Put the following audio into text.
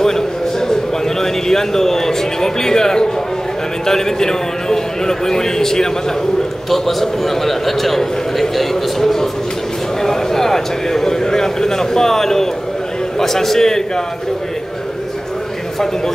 Bueno, cuando no venís ligando se te complica, lamentablemente no lo pudimos ni siquiera empatar. ¿Todo pasa por una mala racha o crees que hay cosas muy profundas también? Mala racha, creo, porque pegan pelota en los palos, pasan cerca, creo que nos falta un poquito.